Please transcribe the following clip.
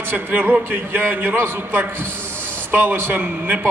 23 роки я ні разу так сталося не.